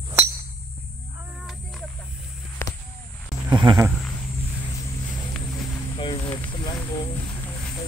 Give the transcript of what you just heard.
아, 땡겼다. 아이고, 쓸랑고.